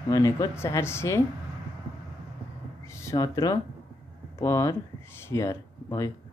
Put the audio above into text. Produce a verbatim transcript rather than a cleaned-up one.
भनेको चार सय सत्र पर सेयर भयो।